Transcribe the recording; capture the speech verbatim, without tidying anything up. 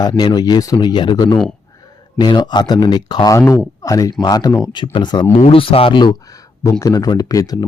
నేను యేసును ఎరగను, నేను అతనిని కాను అనే మాటను చెప్పిన సందర్భం. మూడు సార్లు బొంకినటువంటి పేతురును.